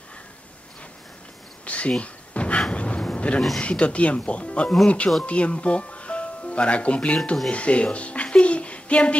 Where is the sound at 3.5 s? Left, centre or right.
Left.